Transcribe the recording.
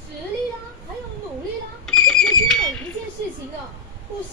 实力啦，还有努力啦，学习每一件事情的。不。